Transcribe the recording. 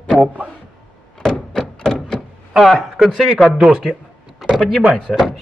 Оп. А концевик от доски поднимается.